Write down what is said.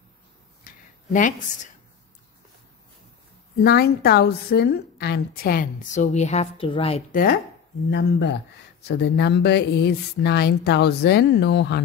Next, 9,010. So we have to write the number. So the number is 9,000, no.